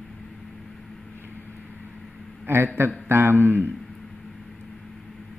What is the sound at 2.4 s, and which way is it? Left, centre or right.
Speech, right.